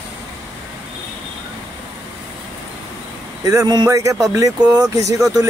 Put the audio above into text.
इधर मुंबई के पब्लिक को किसी को तू।